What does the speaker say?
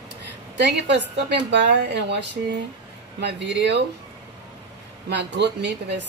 Thank you for stopping by and watching my video, my goat meat pepper.